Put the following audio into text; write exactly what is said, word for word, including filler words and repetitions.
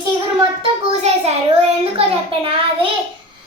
చిగురు మొత్తం కూసేశారు. ఎందుకో చెప్పినా అది.